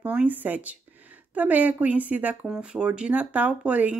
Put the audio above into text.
Poinsettia. Também é conhecida como flor de Natal, porém